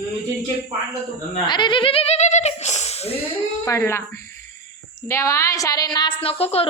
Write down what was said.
Cake पाडला तो. अरे रे रे रे रे रे रे. पडला. देवा, अरे नाच नको करू.